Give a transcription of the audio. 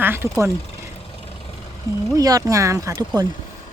ทุกคน โอ้ยอดงามค่ะทุกคน